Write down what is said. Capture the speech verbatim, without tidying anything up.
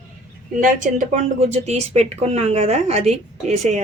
ఇందాక చింతపండు గుజ్జు తీసి పెట్టుకున్నాం కదా, అది వేసేయాలి.